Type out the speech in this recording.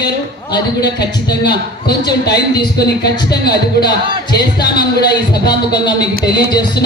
అది కూడా ఖచ్చితంగా కొంచెం టైం తీసుకొని ఖచ్చితంగా అది కూడా చేస్తామని కూడా ఈ సభాముఖంగా మీకు తెలియజేస్తున్నా.